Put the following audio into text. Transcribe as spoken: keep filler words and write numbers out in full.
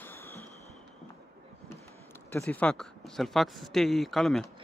Trebuie să-i fac, să-l fac să stea ca lumea.